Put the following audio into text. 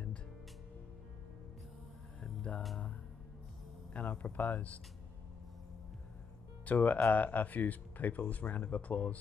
And I proposed to a few people's round of applause.